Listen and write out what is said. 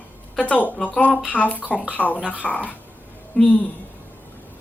กระจกแล้วก็พัฟของเขานะคะ นี่